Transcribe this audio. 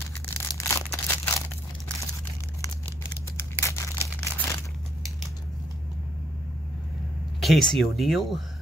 Casey O'Neill.